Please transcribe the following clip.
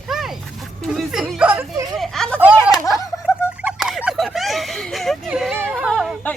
তুমি শুইয়ে দিলে।